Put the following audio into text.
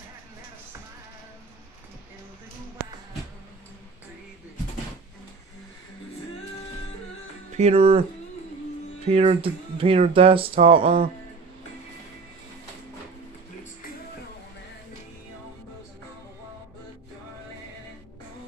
Peter Desktop, huh?